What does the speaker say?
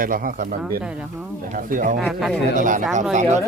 เราห้าขันหมากเบน ได้แล้วเฮา ไปหาซื้อเอาในตลาดนะครับ 300